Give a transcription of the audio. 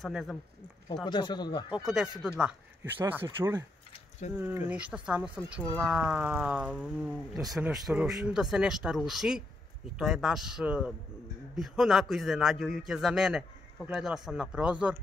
Sad ne znam. Oko 10 do 2. Oko 10 do 2. I šta ste čuli? Ništa, samo sam čula da se nešto ruši. Da se nešto ruši i to je baš bilo onako iznenađujuće za mene. Pogledala sam na prozor.